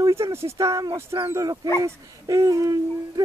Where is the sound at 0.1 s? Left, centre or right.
Right.